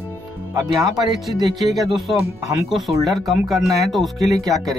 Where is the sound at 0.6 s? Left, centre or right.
Right.